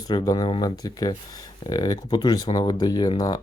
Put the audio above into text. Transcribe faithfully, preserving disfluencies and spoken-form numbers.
В даний момент, яке, е, яку потужність вона видає на.